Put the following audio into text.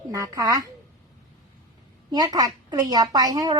นะคะ เนี่ยค่ะเกลี่ยไปให้